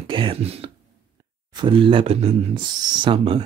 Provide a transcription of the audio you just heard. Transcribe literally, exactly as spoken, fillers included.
Again, for Lebanon's summer.